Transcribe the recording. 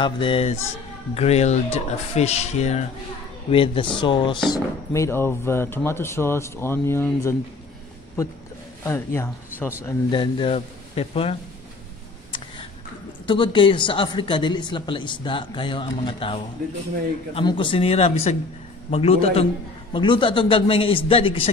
Have this grilled fish here with the sauce made of tomato sauce, onions, and put yeah, sauce and then the pepper. Tungod kay sa Africa dili sila pala isda kayo ang mga tao. Dito sa may Among kusinira bisag magluto tong gagmay nga isda di siya.